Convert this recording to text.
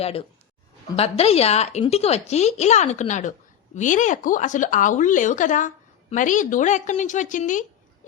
భద్రయ్య ఇంటికి వచ్చి ఇలా అనుకున్నాడు, వీరయ్యకు అసలు ఆవులు లేవు కదా, మరి దూడ ఎక్కడి నుంచి వచ్చింది?